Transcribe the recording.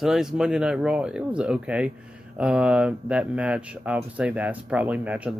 Tonight's Monday Night Raw, it was okay. That match, I would say that's probably match of the